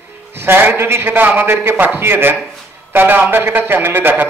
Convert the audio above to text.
Sir যদি সেটা আমাদেরকে পাঠিয়ে দেন তাহলে আমরা সেটা চ্যানেলে দেখাতে।